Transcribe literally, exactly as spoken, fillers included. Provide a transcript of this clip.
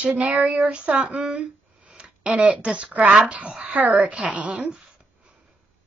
Dictionary or something, and it described hurricanes.